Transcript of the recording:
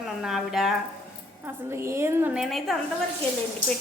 ఉన్న ఆవిడ అసలు ఏందో. నేనైతే అంతవరకు వెళ్ళండి.